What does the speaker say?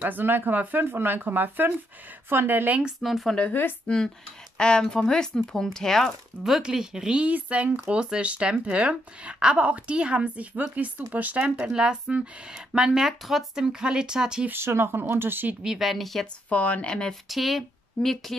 Also 9,5 und 9,5 von der längsten und von der höchsten, vom höchsten Punkt her. Wirklich riesengroße Stempel. Aber auch die haben sich wirklich super stempeln lassen. Man merkt trotzdem qualitativ schon noch einen Unterschied, wie wenn ich jetzt von MFT mir